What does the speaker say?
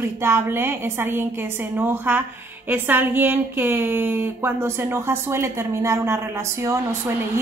Irritable, es alguien que se enoja, es alguien que cuando se enoja suele terminar una relación o suele